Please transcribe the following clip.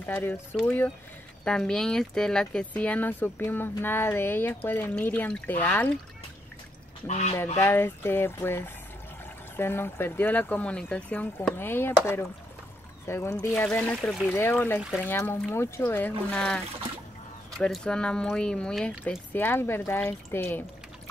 Comentario suyo. También la que sí ya no supimos nada de ella fue de Miriam Teal. En verdad, pues se nos perdió la comunicación con ella, pero si algún día ve nuestro video, la extrañamos mucho. Es una persona muy, muy especial, ¿verdad?